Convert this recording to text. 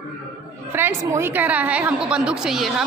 Friends मोही कह रहा है हमको बंदूक चाहिए। हम।